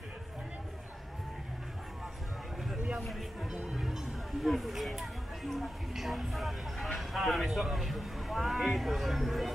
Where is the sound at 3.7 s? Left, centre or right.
Centre.